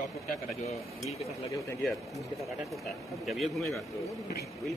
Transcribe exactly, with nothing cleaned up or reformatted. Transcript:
Output क्या कर रहा है, जो व्हील के साथ लगे होते हैं गियर, उसके साथ अटैच होता है। जब ये घूमेगा तो व्हील।